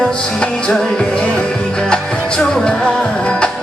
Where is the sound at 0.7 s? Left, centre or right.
Centre.